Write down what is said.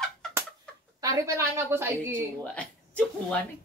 Tarife lanang aku saiki. Cuan. Cuan.